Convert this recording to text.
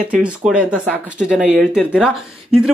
ತಿಳಿಸ್ಕೊಡಿ ಅಂತ ಸಾಕಷ್ಟು ಜನ ಹೇಳ್ತಿರ್ತೀರಾ. ಇದ್ರ.